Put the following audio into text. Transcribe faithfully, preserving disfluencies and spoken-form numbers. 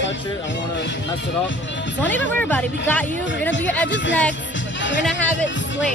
Touch it. I don't want to mess it up. Don't even worry about it. We got you. We're gonna do your edges next. We're gonna have it slayed.